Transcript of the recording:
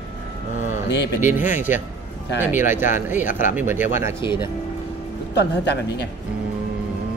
นี่เป็น ดินแห้งเชียว ใช่ ไม่มีรายจานเอ้ยอักขระไม่เหมือนเทวานาคีนะ ตอนท่านอาจารย์แบบนี้ไง อืม